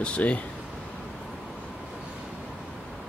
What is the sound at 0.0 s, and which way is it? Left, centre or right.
Speech, left.